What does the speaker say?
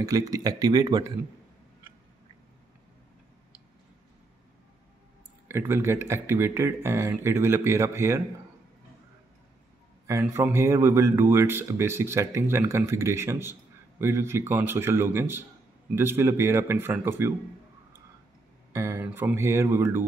Click the activate button. It will get activated and it will appear up here. And from here we will do its basic settings and configurations. We will click on social logins. This will appear up in front of you. And from here we will do